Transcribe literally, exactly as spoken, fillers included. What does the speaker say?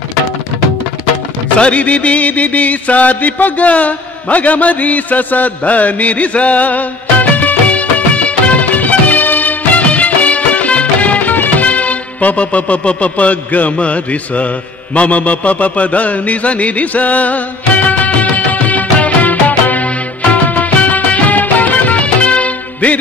సరి the the the the స రి ప గ మగ మరి స స ద ని రి స. ప ప ప ప ప ప ప గ మ రి స మ మ మ ప ప ప ద ని స ని రి స.